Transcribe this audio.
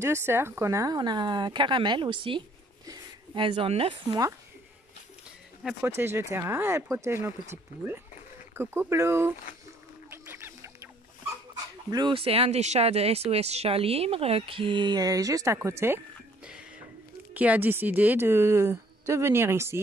Deux sœurs qu'on a, on a Caramel aussi. Elles ont 9 mois. Elles protègent le terrain, elles protègent nos petites poules. Coucou Blue. Blue, c'est un des chats de SOS Chat Libre qui est juste à côté, qui a décidé de venir ici.